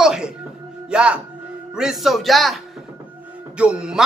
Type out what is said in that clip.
Coge, ya, Rizzo ya, John.